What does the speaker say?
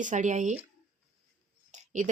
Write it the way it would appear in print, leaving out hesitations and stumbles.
साडी आहे. इथं.